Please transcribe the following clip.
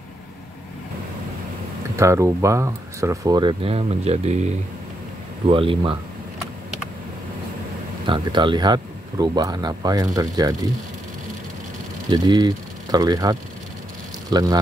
Kita rubah servo rate-nya menjadi 25. Nah, kita lihat perubahan apa yang terjadi. Jadi terlihat lengan.